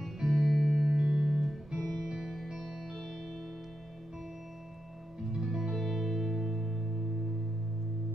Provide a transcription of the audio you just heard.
(no speech)